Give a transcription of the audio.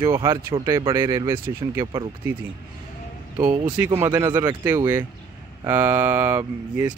जो हर छोटे बड़े रेलवे स्टेशन के ऊपर रुकती थी। तो उसी को मद्देनज़र रखते हुए ये।